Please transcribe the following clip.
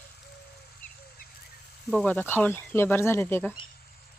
बघू आता खाऊन निभार झाले ते का.